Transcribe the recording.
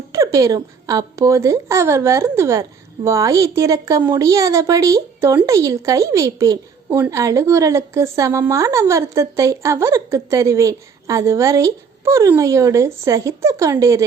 முற்று பெறும். அப்போது அவர் வருந்துவர். வாயை திறக்க முடியாதபடி தொண்டையில் கை வைப்பேன். உன் அழுகுரலுக்கு சமமான வருத்தத்தை அவருக்கு தருவேன். அதுவரை பொறுமையோடு சகித்து கொண்டிரு.